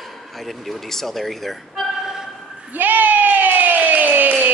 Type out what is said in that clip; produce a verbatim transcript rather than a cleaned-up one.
I didn't do a decel there either. Yay!